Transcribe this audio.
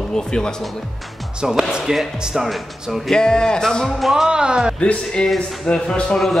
We'll feel less lonely. So let's get started. So here's number one. This is the first photo.